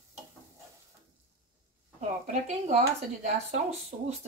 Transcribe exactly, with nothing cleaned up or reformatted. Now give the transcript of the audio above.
Ó, pra quem gosta de dar só um susto.